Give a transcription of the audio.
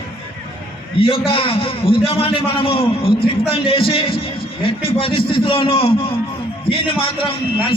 ఈ యొక్క ఉద్యమాన్ని మనము ఉద్రిక్తం చేసి ఎట్టి పరిస్థితుల్లోనూ దీన్ని మాత్రం.